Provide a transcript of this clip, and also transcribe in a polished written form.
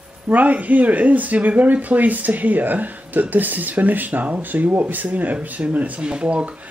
Right, here it is. You'll be very pleased to hear that this is finished now, so you won't be seeing it every 2 minutes on my blog.